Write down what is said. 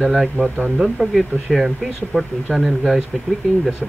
The like button. Don't forget to share and please support my channel guys by clicking the